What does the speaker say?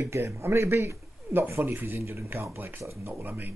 Big game. I mean, it'd be not funny if he's injured and can't play, because that's not what I mean.